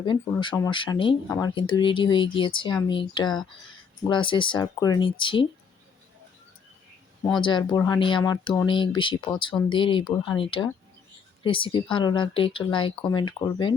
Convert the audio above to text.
কোনো সমস্যা নেই। আমার কিন্তু রেডি হয়ে গিয়েছে। আমি একটা গ্লাসে সার্ভ করে নিচ্ছি। মজার বোরহানি, আমার তো অনেক বেশি পছন্দের এই বোরহানিটা। রেসিপি ভালো লাগলে একটা লাইক কমেন্ট করবেন।